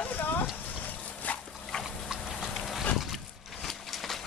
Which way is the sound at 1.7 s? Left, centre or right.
Centre.